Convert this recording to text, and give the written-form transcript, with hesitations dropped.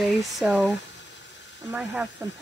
So I might have some.